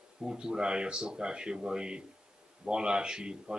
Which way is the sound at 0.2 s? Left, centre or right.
Centre.